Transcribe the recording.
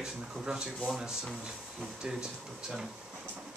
And the quadratic one, as some of you did, but.